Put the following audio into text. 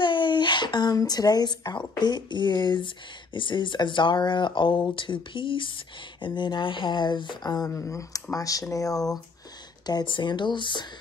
Today's outfit is, this is a Zara old two-piece, and then I have my Chanel dad sandals.